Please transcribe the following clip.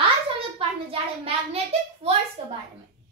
आज हम लोग पढ़ने जा रहे हैं मैग्नेटिक फोर्स के बारे में।